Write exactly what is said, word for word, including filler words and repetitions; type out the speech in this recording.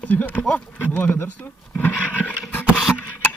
Тихо. О, благодарствую.